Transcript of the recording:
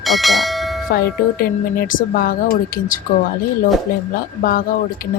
ఒక 5 to 10 minutes బాగా ఉడికించుకోవాలి లో ఫ్లేమ్లో. బాగా ఉడికిన.